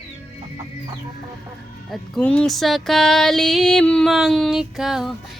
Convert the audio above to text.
At kung sakali mang ikaw.